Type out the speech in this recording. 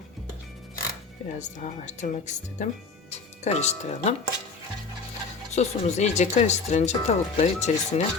Biraz daha artırmak istedim. Karıştıralım. Sosumuzu iyice karıştırınca tavukları içerisine